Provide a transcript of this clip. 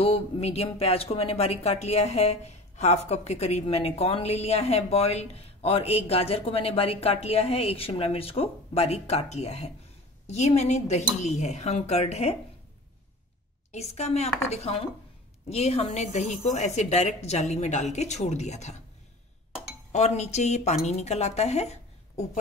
2 medium प्याज को मैंने बारीक काट लिया है, हाफ कप के करीब मैंने कॉर्न ले लिया है बॉइल्ड, और एक गाजर को मैंने बारीक काट लिया है, एक शिमला मिर्च को बारीक काट लिया है। ये मैंने दही ली है, हंग कर्ड है। इसका मैं आपको दिखाऊं, ये हमने दही को ऐसे डायरेक्ट जाली में डाल के छोड़ दिया था और नीचे ये पानी निकल आता है, ऊपर।